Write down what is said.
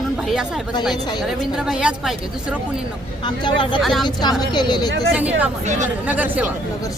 म्हणून भैया साहेबच पाहिजे, रवींद्र भैयाच पाहिजे, दुसरं कुणी नको. आमच्या वार्डात त्यांनीच कामं केलेले आहेत. त्यांनी कामं, नगरसेवक. नगर.